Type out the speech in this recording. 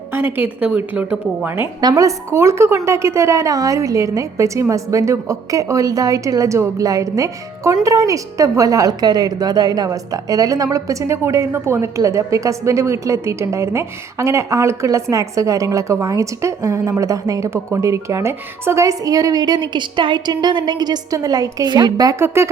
അനക്കേത്തത്തെ വീട്ടിലോട്ട് പോവാണേ. നമ്മൾ സ്കൂൾക്ക് കൊണ്ടാക്കി തരാൻ ആരും ഇല്ലായിരുന്നേ. ഇപ്പച്ചിയും ഹസ്ബൻഡും ഒക്കെ വലുതായിട്ടുള്ള ജോബിലായിരുന്നേ. കൊണ്ടുവരാൻ ഇഷ്ടം പോലെ ആൾക്കാരായിരുന്നു. അതായിരുന്നു അവസ്ഥ. ഏതായാലും നമ്മൾ ഇപ്പച്ചിന്റെ കൂടെ ആയിരുന്നു പോന്നിട്ടുള്ളത്. അപ്പോൾ ഈ ഹസ്ബൻഡ് വീട്ടിലെത്തിയിട്ടുണ്ടായിരുന്നേ. അങ്ങനെ ആൾക്കുള്ള സ്നാക്സ് കാര്യങ്ങളൊക്കെ വാങ്ങിച്ചിട്ട് നമ്മളിതാ നേരെ പൊയ്ക്കൊണ്ടിരിക്കുകയാണ്. സോ ഗൈസ്, ഈ ഒരു വീഡിയോ നിങ്ങൾക്ക് ഇഷ്ടമായിട്ടുണ്ട് എന്നുണ്ടെങ്കിൽ ജസ്റ്റ് ഒന്ന് ലൈക്ക് ചെയ്യുക. ഫീഡ്ബാക്ക് ഒക്കെ.